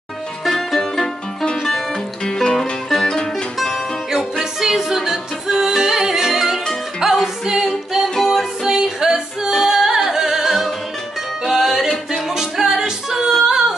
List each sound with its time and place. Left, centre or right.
0.5 s music: centre
2.2 s music: centre
4.1 s music: centre
8.6 s female singing: centre
9.5 s music: centre